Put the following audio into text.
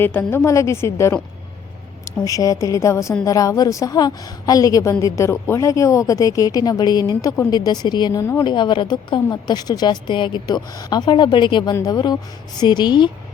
ತಂದು ಮಲಗಿಸಿದ್ದರು. ವಿಷಯ ತಿಳಿದ ವಸುಂಧರಾ ಅವರು ಸಹ ಅಲ್ಲಿಗೆ ಬಂದಿದ್ದರು. ಒಳಗೆ ಹೋಗದೆ ಗೇಟಿನ ಬಳಿಯೇ ನಿಂತುಕೊಂಡಿದ್ದ ಸಿರಿಯನ್ನು ನೋಡಿ ಅವರ ದುಃಖ ಮತ್ತಷ್ಟು ಜಾಸ್ತಿಯಾಗಿತ್ತು. ಅವಳ ಬಳಿಗೆ ಬಂದವರು, ಸಿರಿ.